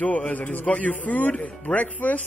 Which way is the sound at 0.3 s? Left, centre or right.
Left.